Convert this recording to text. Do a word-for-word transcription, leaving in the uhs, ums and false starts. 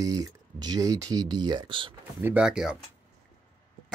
The J T D X. Let me back out.